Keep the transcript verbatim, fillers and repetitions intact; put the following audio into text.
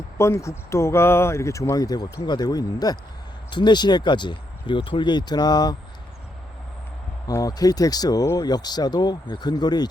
육 번 국도가 이렇게 조망이 되고 통과되고 있는데 둔내 시내까지, 그리고 톨게이트나 어, 케이티엑스 역사도 근거리에.